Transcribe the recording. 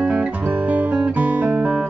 (no speech)